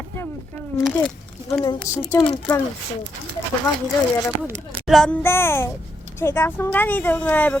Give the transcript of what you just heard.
진짜 물방인데 이거는 진짜 물방이었어요. 대박이죠, 여러분? 그런데 제가 순간이동을.